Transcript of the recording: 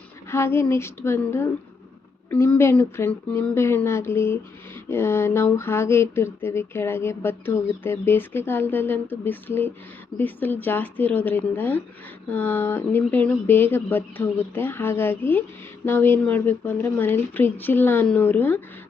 ಹಾಗೆ ನೆಕ್ಸ್ಟ್ ಬಂದು ನಿಂಬೆಹಣ್ಣು ಫ್ರೆಂಡ್ಸ್. ನಿಂಬೆಹಣ್ಣಾಗಲಿ ನಾವು ಹಾಗೆ ಇಟ್ಟಿರ್ತೀವಿ, ಕೆಳಗೆ ಬತ್ತಿ ಹೋಗುತ್ತೆ. ಬೇಸಿಗೆಗಾಲದಲ್ಲಂತೂ ಬಿಸಿಲು ಜಾಸ್ತಿ ಇರೋದರಿಂದ ನಿಂಬೆಹಣ್ಣು ಬೇಗ ಬತ್ತಿ ಹೋಗುತ್ತೆ. ಹಾಗಾಗಿ ನಾವೇನು ಮಾಡಬೇಕು ಅಂದರೆ, ಮನೇಲಿ ಫ್ರಿಜ್ ಇಲ್ಲ ಅನ್ನೋರು.